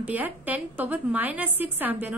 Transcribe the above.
Ampere, 10 power -6 ampere.